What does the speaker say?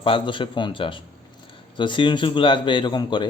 5 10-এ 50। তো সৃজনশীলগুলো আসবে এরকম করে।